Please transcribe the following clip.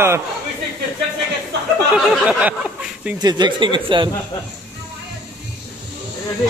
Sing jejeg sing ngesor. Sing jejeg sing ngesor.